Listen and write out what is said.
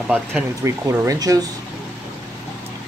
About 10 3/4 inches.